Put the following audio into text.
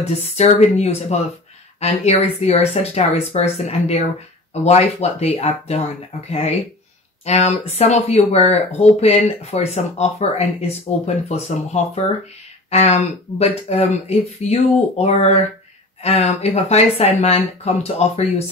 Disturbing news about an Aries, Leo, or Sagittarius person and their wife, what they have done, okay? Some of you were hoping for some offer and is open for some offer. But if you or if a fire sign man come to offer you